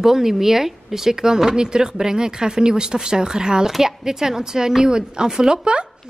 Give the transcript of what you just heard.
Bon niet meer. Dus ik wil hem ook niet terugbrengen. Ik ga even een nieuwe stofzuiger halen. Ja, dit zijn onze nieuwe enveloppen.